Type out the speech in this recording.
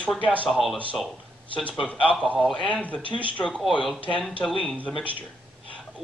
Where gasohol is sold, since both alcohol and the two-stroke oil tend to lean the mixture.